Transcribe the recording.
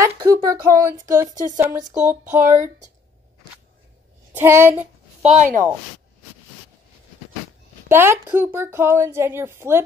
Cooper Collins Goes to Summer School Part 10 Final. Bad Cooper Collins and your flip.